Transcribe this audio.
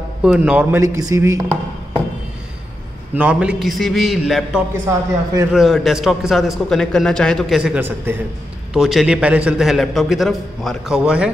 Normally किसी भी laptop के साथ या फिर डेस्कटॉप के साथ इसको कनेक्ट करना चाहें तो कैसे कर सकते हैं। तो चलिए पहले चलते हैं लैपटॉप की तरफ, वहाँ रखा हुआ है।